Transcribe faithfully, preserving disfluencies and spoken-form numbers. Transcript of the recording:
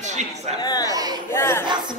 Jesus. Yeah, yeah. That's